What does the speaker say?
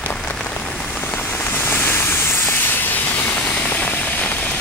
(no speech)